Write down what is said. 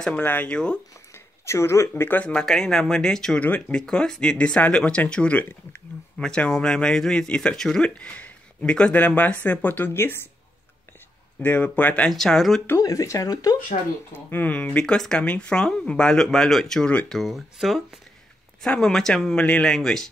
Melayu, curut, because makanan ni nama dia curut because dia salut macam curut. Macam orang Melayu-Melayu tu isap curut. Because dalam bahasa Portugis, the perkataan charuto, is it charuto? Charuto. Because coming from balut-balut curut tu. So, sama macam Malay language.